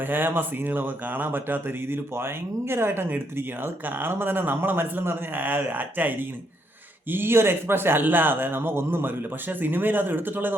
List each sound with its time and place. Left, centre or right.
0.0 s speech: right